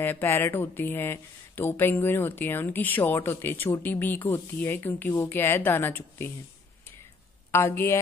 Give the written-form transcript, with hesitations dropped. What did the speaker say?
Parrot होती है, तो पेंगुइन होती है, उनकी शॉर्ट होती है, छोटी बीक होती है, क्योंकि वो क्या है, दाना चुगते हैं। आगे है।